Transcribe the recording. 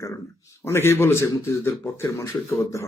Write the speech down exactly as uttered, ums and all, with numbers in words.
কারণে। অনেকেই বলেছে মুক্তিযুদ্ধের পক্ষের মানুষ ঐক্যবদ্ধ।